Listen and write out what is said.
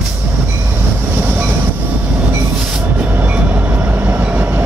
(no speech)